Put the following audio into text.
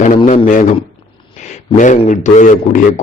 கணம்னா மேகம், மேகங்கள் தோயக்கூடிய.